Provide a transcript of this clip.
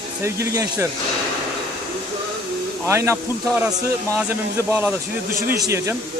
Sevgili gençler, ayna punta arası malzememizi bağladık. Şimdi dışını işleyeceğim.